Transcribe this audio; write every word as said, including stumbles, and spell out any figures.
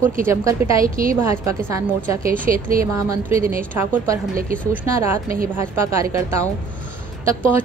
की जमकर पिटाई की। भाजपा किसान मोर्चा के क्षेत्रीय महामंत्री दिनेश ठाकुर पर हमले की सूचना रात में ही भाजपा कार्यकर्ताओं तक पहुंची।